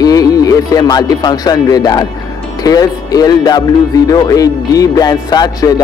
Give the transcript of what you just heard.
AESA multifunction radar, Thales LW08D band search radar.